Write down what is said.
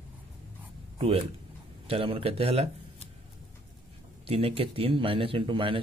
12। ତାହେଲେ ଆମର କେତେ ହେଲା? 3 ଏକେ 3, minus into minus.